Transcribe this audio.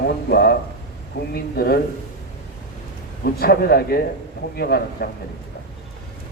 당원과 국민들을 무차별하게 폭력하는 장면입니다.